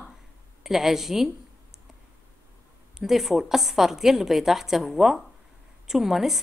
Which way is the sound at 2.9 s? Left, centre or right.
Centre.